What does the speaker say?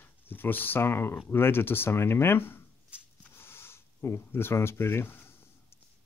It was some related to some anime. Oh, this one is pretty.